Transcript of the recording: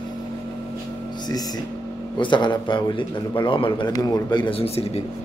Sisi osaka na parole, nalobaka maloba na bino, molobaki, nazongiseli bino.